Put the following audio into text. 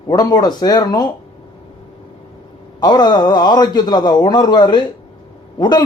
உடம்போட சேரணும். அவர் அதை ஆரோக்கியத்தில் அதை உணர்வார். உடல்.